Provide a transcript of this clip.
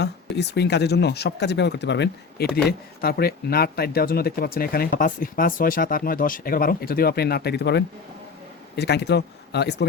Spring কাজের জন্য সব কাজে ব্যবহার করতে পারবেন এটা দিয়ে। তারপরে নাট টাইট দেওয়ার জন্য দেখতে পাচ্ছেন এখানে 5 5 6 7 8 9 10 11 12, এটা দিয়েও আপনি নাট টাইট দিতে পারবেন। এই যে কাঙ্ক্ষিত স্ক্রু।